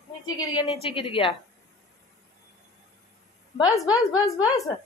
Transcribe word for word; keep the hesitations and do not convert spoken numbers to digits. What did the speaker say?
नीचे गिर गया, नीचे गिर गया। बस बस बस बस।